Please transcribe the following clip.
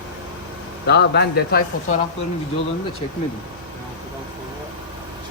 Daha ben detay fotoğraflarını, videolarını da çekmedim. Penaltıdan sonra.